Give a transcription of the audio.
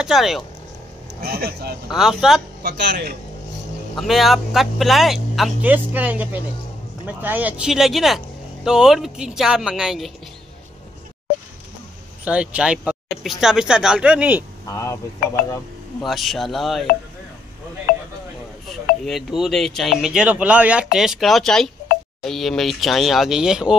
चाह रहे हो? हाँ उस्ताद पका रहे हो। हमें आप कट पिलाएं, हम टेस्ट करेंगे पहले। हमें चाय अच्छी लगी ना तो और भी 3-4 मंगाएंगे। सर चाय पका, पिस्ता पिस्ता डालते हो नहीं? हाँ पिस्ता बादाम। माशाल्लाह ये दूध है चाय। मुझे तो पिलाओ यार, टेस्ट कराओ चाय। ये मेरी चाय आ गई है। ओ।